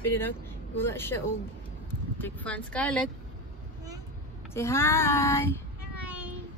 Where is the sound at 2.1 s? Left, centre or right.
Centre.